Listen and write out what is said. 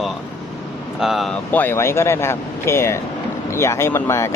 ปล่อยไว้ก็ได้นะครับ แค่ อย่าให้มันมา